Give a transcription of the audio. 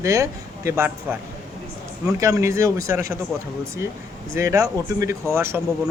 দে তে বাটপার। এমনকি আমি নিজে অফিসারের সাথে কথা বলছি যে এটা অটোমেটিক হওয়ার সম্ভাবনা।